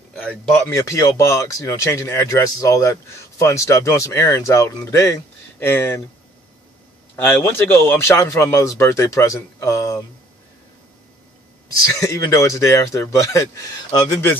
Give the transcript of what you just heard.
I bought me a P.O. box, you know, changing addresses, all that fun stuff, doing some errands out in the day. And I went to go, I'm shopping for my mother's birthday present, even though it's a day after, but I've been busy.